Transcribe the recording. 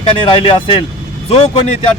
ठिकाणी राहिली असेल, जो कोणी त्या.